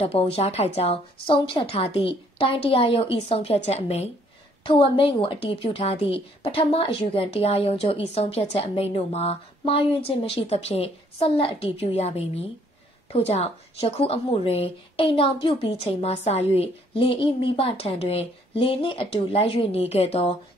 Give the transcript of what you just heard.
တပုံရထိုက်ကြောင်းဆုံးဖြတ်ထားသည့်တိုင်းတရားရုံး၏ဆုံးဖြတ်ချက်အမိန့်ထိုအမိန့်ကိုအတည်ပြုထားသည့်ပထမအယူခံတရားရုံးချုပ်၏ဆုံးဖြတ်ချက်အမိန့်တို့မှာမှားယွင်းခြင်းမရှိသဖြင့်ဆက်လက်အတည်ပြုရပေမည်။ထို့ကြောင့်ယခုအမှုတွင်အိမ်ထောင်ပြုပြီးချိန်မှစ၍လင်၏မိဘထံတွင်လင်နှင့်အတူလိုက်၍နေခဲ့သော